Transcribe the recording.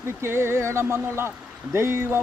ണമെന്നുള്ള ദൈവ.